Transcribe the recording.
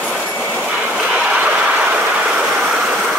(no speech)